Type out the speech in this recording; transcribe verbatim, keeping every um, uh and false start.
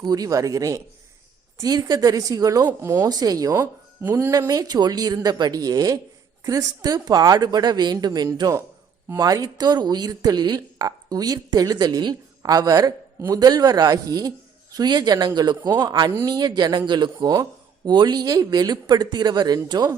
கூறி வருகிறேன். தீர்க்கதரிசிகளும் மோசேயும் முன்னமே சொல்லியிருந்தபடியே கிறிஸ்து பாடுபட வேண்டுமென்றும் மரித்தோர் உயிர்த்தெழுதலில் உயிர்த்தெழுதலில் அவர் முதல்வராகி சுய ஜனங்களுக்கும் அந்நிய ஜனங்களுக்கும் ஒளியை வெளிப்படுத்துகிறவர் என்றும்.